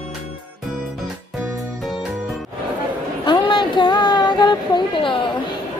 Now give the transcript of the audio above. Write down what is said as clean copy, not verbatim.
Oh my god, I got a playbill.